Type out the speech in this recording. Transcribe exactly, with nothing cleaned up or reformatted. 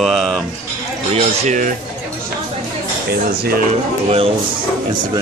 Um, Rio's here, Kayla's here, Will's Instagram.